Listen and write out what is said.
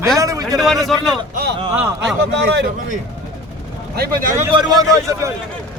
2 പവന്റെ സ്വർണ്ണം. 56,000. ഞങ്ങൾക്ക് ഒരു പവൻ പൈസ.